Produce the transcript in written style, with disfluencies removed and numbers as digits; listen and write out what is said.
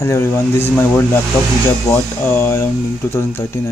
Hello everyone, this is my old laptop which I bought around in 2013.